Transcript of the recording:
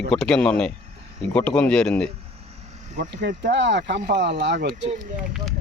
గుట్ట కింద ఉన్నాయి. ఈ గుట్ట కింద చేరింది. గుట్టకైతే కంప లాగొచ్చు.